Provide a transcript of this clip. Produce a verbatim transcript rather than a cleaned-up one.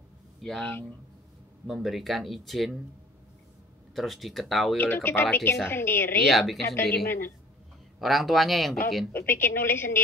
yang memberikan izin terus diketahui oleh Itu kita bikin kepala desa. Sendiri Iya, bikin sendiri. atau Gimana? Orang tuanya yang bikin. Oh, bikin nulis sendiri.